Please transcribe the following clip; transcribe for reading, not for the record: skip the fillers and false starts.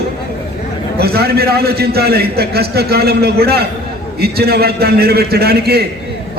ఒకసారి మీరు ఆలోచించాలి, ఇంత కష్టకాలంలో కూడా ఇచ్చిన వాగ్దానం నెరవేర్చడానికి.